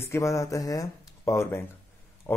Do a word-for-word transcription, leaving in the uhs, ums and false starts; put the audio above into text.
इसके बाद आता है पावर बैंक।